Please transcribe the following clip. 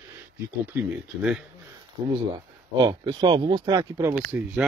De comprimento, né? Vamos lá. Ó, pessoal, vou mostrar aqui para vocês já.